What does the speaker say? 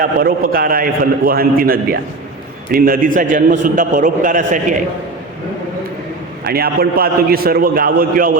परोपकाराय फल वहंती नद्या. आणि नदीचा जन्मसुद्धा परोपकारासाठी आहे. आणि आपण पाहतो की सर्व गावं किंवा